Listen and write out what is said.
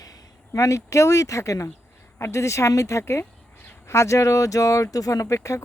মানে কেউই থাকে না। আর যদি স্বামী থাকে, হাজারো ঝড় তুফান উপেক্ষা।